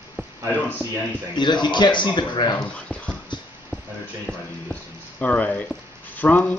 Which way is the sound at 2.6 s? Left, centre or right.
Centre.